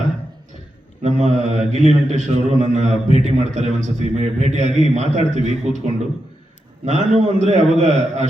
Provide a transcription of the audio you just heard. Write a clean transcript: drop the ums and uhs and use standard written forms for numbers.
ನಮ್ಮ ಗಿಲ್ಲಿ ವೆಂಕಟೇಶ್ ಅವರು ನನ್ನ ಭೇಟಿ ಮಾಡ್ತಾರೆ. ಒಂದ್ಸತಿ ಭೇಟಿಯಾಗಿ ಮಾತಾಡ್ತೀವಿ ಕೂತ್ಕೊಂಡು. ನಾನು ಅಂದ್ರೆ ಅವಾಗ ಆ